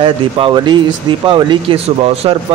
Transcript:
है दीपावली। इस दीपावली के शुभ अवसर पर।